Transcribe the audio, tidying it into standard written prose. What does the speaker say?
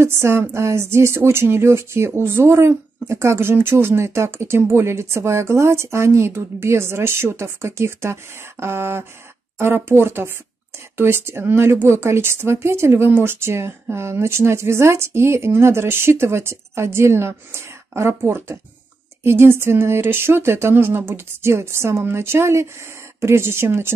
Здесь очень легкие узоры, как жемчужные, так и тем более лицевая гладь. Они идут без расчетов каких-то раппортов. То есть на любое количество петель вы можете начинать вязать, и не надо рассчитывать отдельно раппорты. Единственные расчеты это нужно будет сделать в самом начале, прежде чем начинать.